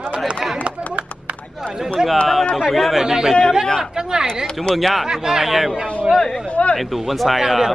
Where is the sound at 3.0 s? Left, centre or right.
Centre.